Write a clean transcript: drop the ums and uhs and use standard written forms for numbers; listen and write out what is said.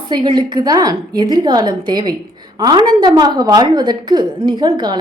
ஆசைகளுக்கு தான் எதிர்காலம் தேவை. ஆனந்தமாக வாழ்வதற்கு நிகழ்காலம்.